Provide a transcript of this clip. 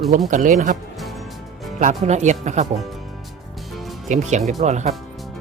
รวมกันเลยนะครับ ลาบให้ละเอียดนะครับผม เตรียมเขียงเรียบร้อยแล้วครับ